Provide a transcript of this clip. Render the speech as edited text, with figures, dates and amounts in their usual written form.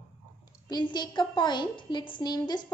We'll take a point. Let's name this